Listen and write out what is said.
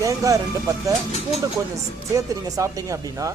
தேங்காய் 2 பத்தை, பூண்டு கொஞ்சம் சேர்த்து நீங்கள் சாப்பிட்டீங்க அப்படின்னா.